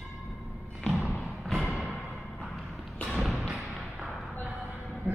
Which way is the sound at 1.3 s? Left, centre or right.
Centre.